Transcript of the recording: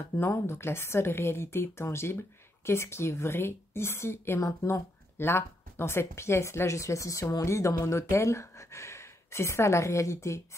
Maintenant, donc la seule réalité tangible, qu'est-ce qui est vrai ici et maintenant, là, dans cette pièce, là je suis assise sur mon lit, dans mon hôtel, c'est ça la réalité.